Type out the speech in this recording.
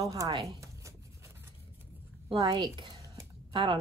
high. Like, I don't